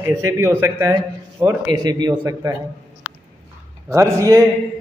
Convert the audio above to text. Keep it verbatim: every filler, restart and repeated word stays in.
ऐसे भी हो सकता है और ऐसे भी हो सकता है। गर्ज़ ये।